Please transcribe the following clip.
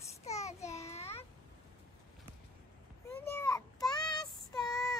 Faster, Dad. You do it faster.